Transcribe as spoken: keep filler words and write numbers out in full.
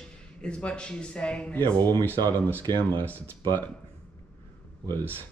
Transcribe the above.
Is what she's saying. Yeah, well, when we saw it on the scan last, its butt was.